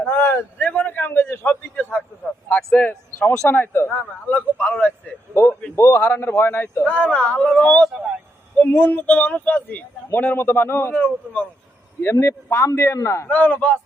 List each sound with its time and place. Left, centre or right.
0.0 s a sound: left
0.7 s a man's voice: left
5.3 s a sound: left
5.7 s a man's voice: left
6.0 s a man's voice: left
6.8 s a man's voice: centre; by 10.9 s left
10.9 s a man's voice: centre
12.0 s a man's voice: left
13.2 s a man's voice: centre